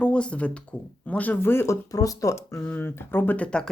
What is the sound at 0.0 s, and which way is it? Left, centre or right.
Speech, left.